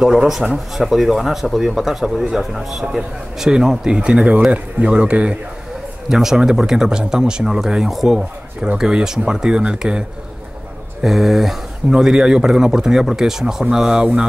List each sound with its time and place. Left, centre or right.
0.0 s speech: centre
6.0 s speech: centre
11.0 s speech: centre
11.9 s speech: centre